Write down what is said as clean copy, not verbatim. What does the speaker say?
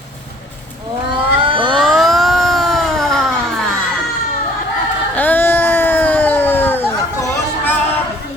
Oh! Oh! Tapos, pag